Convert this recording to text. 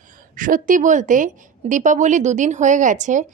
সত্যি বলতে দীপাবলি দুদিন হয়ে গেছে।